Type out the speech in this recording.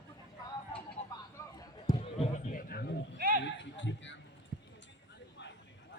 โอ้โห ฟรีคิกครับ